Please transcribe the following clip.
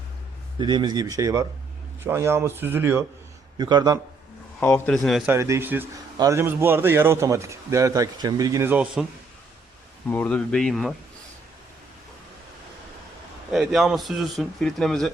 Dediğimiz gibi şey var. Şu an yağımız süzülüyor. Yukarıdan hava filtresini vesaire değiştiririz. Aracımız bu arada yarı otomatik. Değerli takipçilerim, bilginiz olsun. Burada bir beyin var. Evet, yağımız süzülsün. Filtremizi.